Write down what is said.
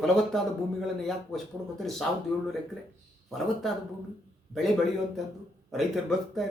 ಫಲವತ್ತಾದ ಭೂಮಿಗಳನ್ನು ಯಾಕೆ ವಶಪಡ್ಕೋತಾರೆ? 1700 ಎಕರೆ ಫಲವತ್ತಾದ ಭೂಮಿ, ಬೆಳೆ ಬೆಳೆಯುವಂಥದ್ದು, ರೈತರು ಬದುಕ್ತಾ.